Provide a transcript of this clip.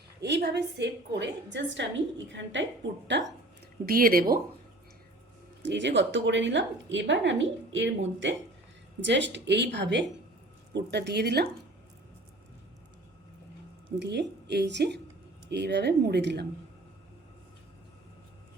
এইভাবে সেট করে জাস্ট আমি এখানটায় পুরটা দিয়ে দেব। এই যে গর্ত করে নিলাম। এবার আমি এর মধ্যে জাস্ট এইভাবে পুরটা দিয়ে দিলাম, দিয়ে এই যে এইভাবে মুড়ে দিলাম।